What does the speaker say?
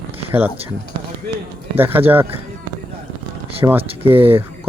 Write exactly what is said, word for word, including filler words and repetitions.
খেলাচ্ছেন। দেখা যাক সে মাছটিকে।